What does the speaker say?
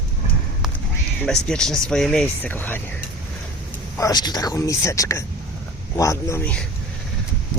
Bezpieczne swoje miejsce, kochanie. Masz tu taką miseczkę. Ładną mi.